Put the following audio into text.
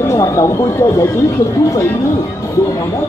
Những hoạt động vui chơi giải trí cực thú vị như đua heo đất.